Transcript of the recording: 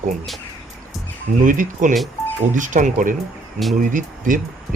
কোণ। নৈঋত কোণে অধিষ্ঠান করেন নৈঋত দেব।